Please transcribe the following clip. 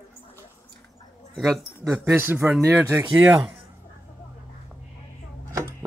I got the piston for a Neotec here.